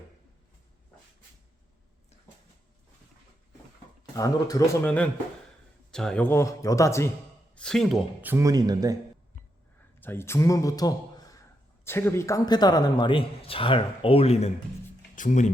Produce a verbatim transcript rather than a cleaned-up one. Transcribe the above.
안으로 들어서면은 자, 요거 여다지 스윙 도어 중문이 있는데, 자, 이 중문부터 체급이 깡패다라는 말이 잘 어울리는 중문입니다.